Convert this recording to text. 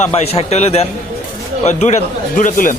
না ভাই, 60 হলে দেন। ওই দুইটা দুইটা তুলেন।